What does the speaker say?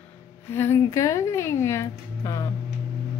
Ang galing ah. Oh.